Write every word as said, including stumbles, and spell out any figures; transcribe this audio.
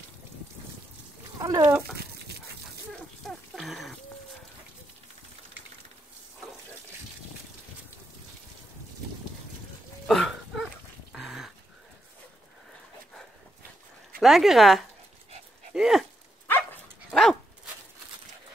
Hallo. Oh. Lekker hè? Ja. Wauw.